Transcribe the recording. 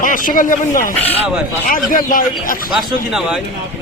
500 টাকা নেবেন না? না ভাই। আর দেন ভাই। 500 কিনা ভাই।